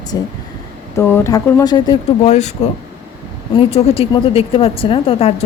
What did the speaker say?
তো ঠাকুরমশাই তো একটু বয়স্ক, উনি চোখে ঠিকমতো দেখতে পাচ্ছে না, তো তার।